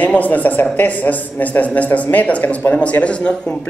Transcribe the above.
Tenemos nuestras certezas, nuestras metas que nos ponemos y a veces no cumplimos.